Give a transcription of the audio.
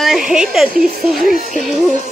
I hate that these songs go.